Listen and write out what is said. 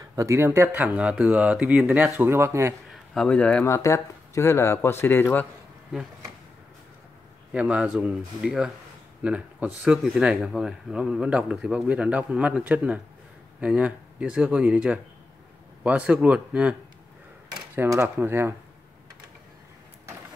Và tí nữa em test thẳng từ TV internet xuống cho bác nghe. Bây giờ em test trước hết là qua CD cho bác nhé. Em dùng đĩa đây này, còn xước như thế này các bác này, nó vẫn đọc được thì bác biết là đọc mắt nó chất này. Đây nhá, đĩa xước có nhìn thấy chưa? Quá xước luôn nha. Xem nó đọc mà xem.